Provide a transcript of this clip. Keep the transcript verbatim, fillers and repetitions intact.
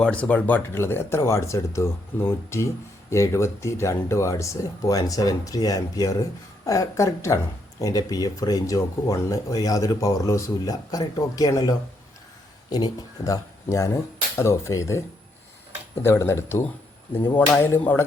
Watts ബൾബാട്ടിട്ടുള്ളത്. എത്ര watts എടുത്തു? നൂറ്റി എഴുപത്തി രണ്ട് watts, point seven three ampere, കറക്റ്റാണ്. അതിന്റെ P F range നോക്കൂ, വണ്ണ്, യാതൊരു പവർ ലോസും ഇല്ല. കറക്റ്റ്, ഓക്കെ ആണല്ലോ. ഇനി ഇതാ ഞാൻ അത് ഓഫ് ചെയ്ത് ഇതെവിടെ നിന്ന് എടുത്തു. ഇനി ഓണായാലും അവിടെ.